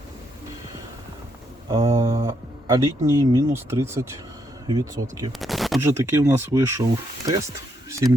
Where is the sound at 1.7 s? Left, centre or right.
Centre.